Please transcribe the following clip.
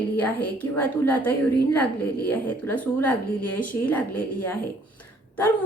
आहे किंवा तुला आता युरिन लागलेली आहे, तुला सू लागलेली आहे, शी लागलेली आहे, तर.